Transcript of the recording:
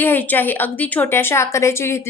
घ्यायची आहे. अगदी छोट्याशा आकाराची घेतली.